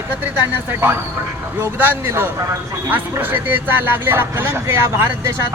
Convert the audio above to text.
एकत्रित आणण्यासाठी योगदान दिलं. अस्पृश्यतेचा लागलेला कलंक या भारत देशात.